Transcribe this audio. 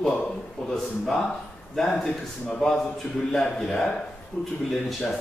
Odasından dentin kısmına bazı tübüller girer. Bu tübüllerin içerisinde